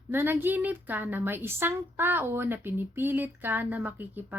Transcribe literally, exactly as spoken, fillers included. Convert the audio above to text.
Nanaginip ka na may isang tao na pinipilit ka na makikipag